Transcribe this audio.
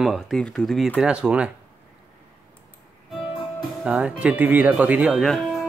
Mở từ TV internet xuống này. Đấy, trên TV đã có tín hiệu nhá.